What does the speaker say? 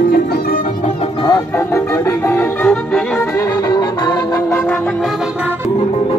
పాపము కడిగి శుద్ధి చేయును.